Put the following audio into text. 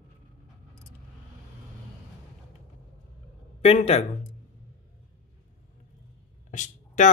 Pentagon, star.